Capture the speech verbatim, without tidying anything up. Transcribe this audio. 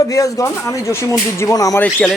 ভিউয়ার্সগণ, আমি জসিমউদ্দিন জীবন, আমার এই চ্যানেল।